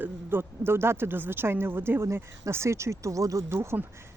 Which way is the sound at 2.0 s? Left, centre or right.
Right.